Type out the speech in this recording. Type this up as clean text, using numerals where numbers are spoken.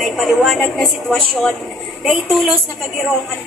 May paliwanag na sitwasyon, dai tolos nakagirong an